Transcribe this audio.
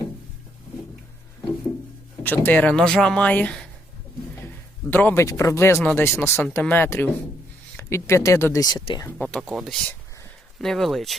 Чотири ножа має. Дробить приблизно десь на сантиметрів від 5 до 10. Отако десь. Невеличкий.